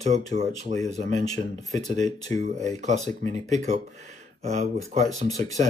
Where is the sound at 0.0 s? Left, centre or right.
Right.